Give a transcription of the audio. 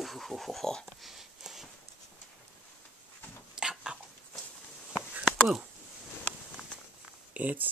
Ow, ow. Whoa. It's